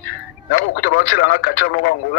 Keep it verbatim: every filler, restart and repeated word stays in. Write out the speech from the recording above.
Nakokuta baotielanga catcheur moko Angola.